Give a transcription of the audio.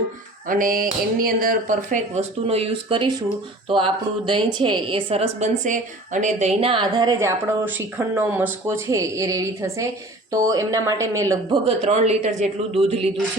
અને એમની અંદર પરફેક્ટ વસ્તુનો યુઝ કરીશું તો આપણું દહીં છે એ સરસ બનશે અને દહીંના આધારે જ આપણો શ્રીખંડનો મસ્કો છે એ રેડી થશે. તો એમના માટે મેં લગભગ 3 લીટર જેટલું દૂધ લીધું છે.